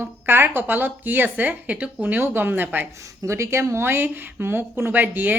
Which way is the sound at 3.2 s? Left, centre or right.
Right.